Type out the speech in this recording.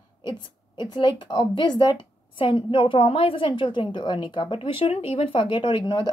It's like obvious that trauma is a central thing to Arnica, but we shouldn't even forget or ignore the